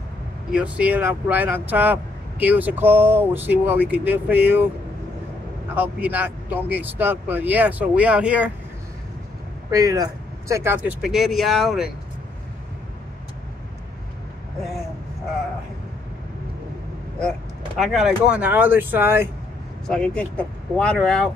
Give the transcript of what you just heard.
You'll see it up right on top. Give us a call. We'll see what we can do for you. I hope you don't get stuck. But yeah, so we out here ready to check out the spaghetti out, and I gotta go on the other side so I can get the water out.